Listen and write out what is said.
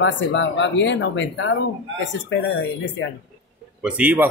Base va bien, aumentado. ¿Qué se espera en este año? Pues sí, va.